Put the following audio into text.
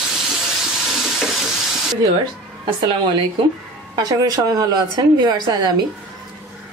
Viewers, আসসালামু আলাইকুম। আশা করি সবাই ভালো আছেন। ভিউয়ার্স, আজ আমি